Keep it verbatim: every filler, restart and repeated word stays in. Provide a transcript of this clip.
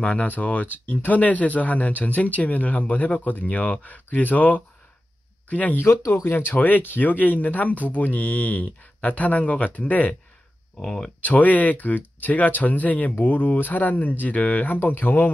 많아서 인터넷에서 하는 전생최면을 한번 해봤거든요. 그래서 그냥 이것도 그냥 저의 기억에 있는 한 부분이 나타난 것 같은데, 어, 저의 그 제가 전생에 뭐로 살았는지를 한번 경험.